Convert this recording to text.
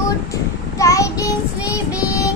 Good tidings we bring.